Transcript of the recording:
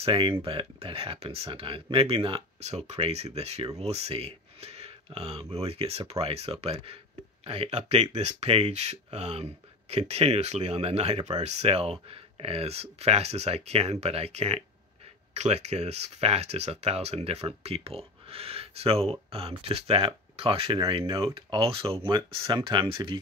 Saying, but that happens sometimes. Maybe not so crazy this year. We'll see. We always get surprised though. But I update this page continuously on the night of our sale as fast as I can, but I can't click as fast as 1,000 different people. So just that cautionary note. Also, sometimes if you